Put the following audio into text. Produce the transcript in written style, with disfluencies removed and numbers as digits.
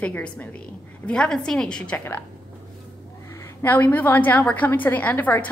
Figures movie. If you haven't seen it, you should check it out. Now we move on down. We're coming to the end of our